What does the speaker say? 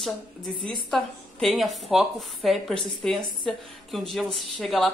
Desista, tenha foco, fé, persistência, que um dia você chega lá.